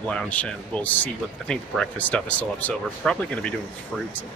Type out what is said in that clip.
Lounge, and we'll see what, I think the breakfast stuff is still up, so we're probably going to be doing fruits.